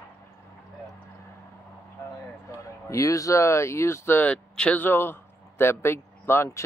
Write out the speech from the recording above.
Yeah. I don't think it's going anywhere. Use the chisel, that big long chisel.